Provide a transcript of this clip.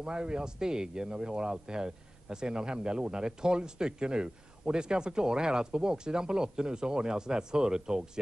Mig, vi har stegen och vi har allt det här. Jag ser de hemliga lådorna, det är 12 stycken nu. Och det ska jag förklara här att på baksidan på lotten nu så har ni alltså det här.